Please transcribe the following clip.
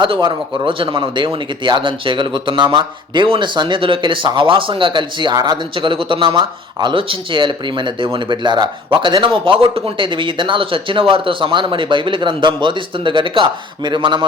ఆదివారం ఒక రోజున మనం దేవునికి త్యాగం చేయగలుగుతున్నామా? దేవుని సన్నిధిలోకి వెళ్ళి సహవాసంగా కలిసి ఆరాధించగలుగుతున్నామా? ఆలోచన చేయాలి ప్రియమైన దేవుని బిడ్డలారా. ఒక దినము పోగొట్టుకుంటే 1000 దినాలు చచ్చిన వారితో సమానమని బైబిల్ గ్రంథం బోధిస్తుంది కనుక మీరు మనం.